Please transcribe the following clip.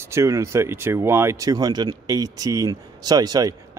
232 wide, 218, sorry,